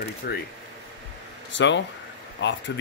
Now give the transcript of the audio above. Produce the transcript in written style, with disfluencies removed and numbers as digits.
33. So, off to